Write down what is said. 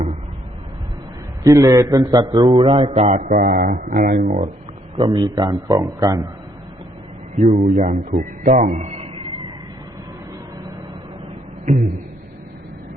กิเลสเป็นศัตรูร้ายกาจกว่าอะไรหมดก็มีการป้องกัน อยู่อย่างถูกต้อง